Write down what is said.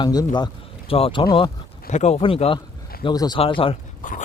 됩니다. 자, 저는 배가 고프니까 여기서 살살.